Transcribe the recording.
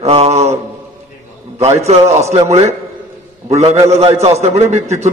जायचं असल्यामुळे, बुलढाण्याला जायचं असल्यामुळे मी तिथून.